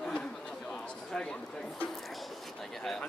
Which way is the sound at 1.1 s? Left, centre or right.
Centre.